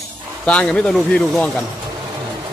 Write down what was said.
สร้างกันมีแต่ลูกพี่ลูกน้องกัน